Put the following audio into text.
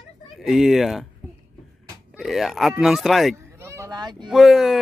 Iya. Ya, Adnan strike. Weh.